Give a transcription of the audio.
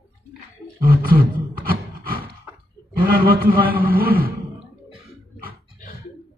23. Te alu atu vaega mulimuli.